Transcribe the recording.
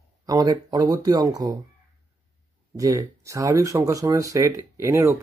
আমাদের পরবর্তী অঙ্ক যে স্বাভাবিক সংখ্যাসমূহের সেট এন এর ওপর।